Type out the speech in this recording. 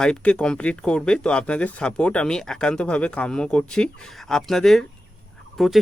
5K complete করবে। তো আপনাদের সাপোর্ট আমি একান্তভাবে কাম্য করছি। আপনাদের।